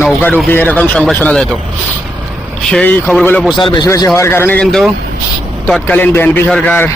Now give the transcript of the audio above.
নৌকাডুবি এরকম সংবাদ শোনা যেত। সেই খবরগুলো প্রচার বেশি বেশি হওয়ার কারণে কিন্তু তৎকালীন বিএনপি সরকার।